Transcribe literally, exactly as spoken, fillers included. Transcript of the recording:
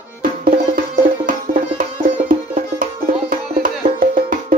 Az.